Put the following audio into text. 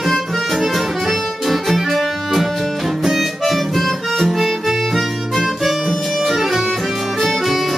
(no speech)